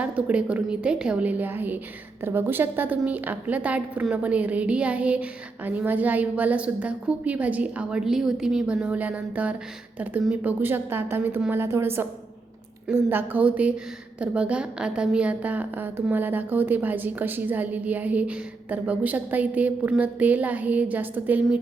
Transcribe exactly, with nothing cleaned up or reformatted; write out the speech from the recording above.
तुकडे करून इथे ठेवलेले आहे. तर बघू शकता तुम्ही, आपलं ताट पूर्णपणे रेडी आहे आणि माझ्या आईबाबालासुद्धा खूप ही भाजी आवडली होती मी बनवल्यानंतर. तर तुम्ही बघू शकता, आता मी तुम्हाला थोडंसं दाखवते. तर बघा, आता मी आता तुम्हाला दाखवते भाजी कशी झालेली आहे. तर बघू शकता, इथे पूर्ण तेल आहे, जास्त तेल मी.